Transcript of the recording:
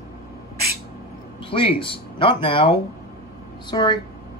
Please, not now. Sorry.